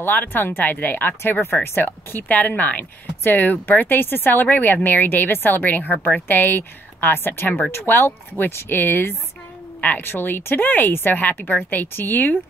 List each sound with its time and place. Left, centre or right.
0.0 s speech: left